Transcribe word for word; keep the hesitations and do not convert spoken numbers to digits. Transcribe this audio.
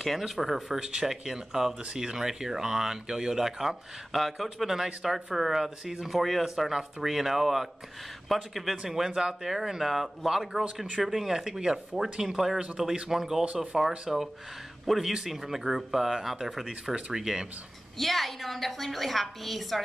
Candace for her first check-in of the season right here on GoYo dot com. Uh, Coach, been a nice start for uh, the season for you, starting off three and oh. A uh, bunch of convincing wins out there and uh, a lot of girls contributing. I think we got fourteen players with at least one goal so far. So what have you seen from the group uh, out there for these first three games? Yeah, you know, I'm definitely really happy starting.